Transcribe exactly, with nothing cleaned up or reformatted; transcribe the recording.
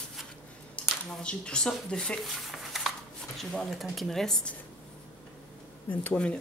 Alors, j'ai tout ça de fait. Je vais voir le temps qui me reste. vingt-trois minutes.